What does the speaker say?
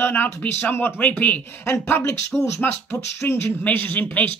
Turn out to be somewhat rapey, and public schools must put stringent measures in place.